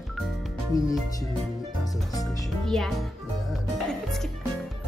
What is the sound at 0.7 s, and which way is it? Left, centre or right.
Speech, centre.